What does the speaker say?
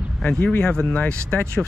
And here we have a nice statue of